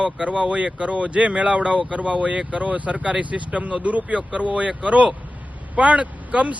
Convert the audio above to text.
કરવા હોય એ કરો, જે મેળાવડાઓ કરવા હોય એ કરો, સરકારી સિસ્ટમનો દુરુપયોગ કરવો હોય એ કરો, પણ કમ.